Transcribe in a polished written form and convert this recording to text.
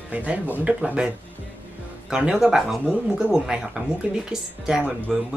Mình thấy vẫn rất là bền. Còn nếu các bạn mà muốn mua cái quần này hoặc là muốn biết cái trang mình vừa.